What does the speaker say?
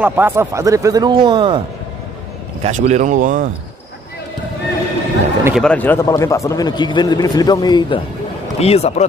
Passa, faz a defesa do Luan. Encaixa o goleirão Luan. Vem quebrada direta, a bola vem passando, vem no kick, vem no domínio Felipe Almeida. Pisa,